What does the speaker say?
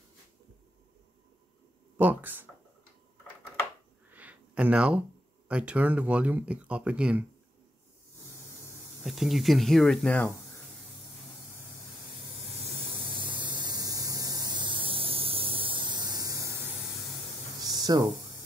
Box. And now I turn the volume up again. I think you can hear it now. So.